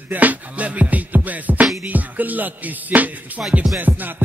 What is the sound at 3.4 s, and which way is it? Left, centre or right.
Music, right.